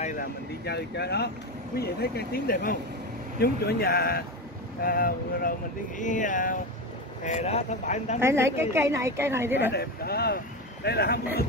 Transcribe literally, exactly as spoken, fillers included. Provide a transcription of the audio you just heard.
Đây là mình đi chơi chơi đó. Quý vị thấy cây tím đẹp không? Chúng chỗ nhà à, vừa rồi mình đi nghỉ à, hè đó, tháng bảy tháng tám. Đây lại cái cây này, cây này đi đẹp. Đẹp đó. Đây là hamburger.